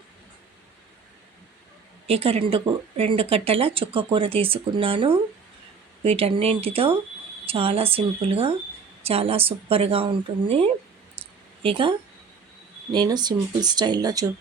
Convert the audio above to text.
ఇక రెండు కట్టల చుక్కకూర తీసుకున్నాను. వీటన్నింటితో చాలా సింపుల్గా చాలా సూపర్గా ఉంటుంది. ఇక నేను సింపుల్ స్టైల్లో.